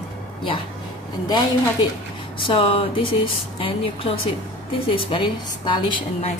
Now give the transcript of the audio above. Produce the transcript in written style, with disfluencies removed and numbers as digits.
Yeah, and there you have it. So this is, and you close it. This is very stylish and nice.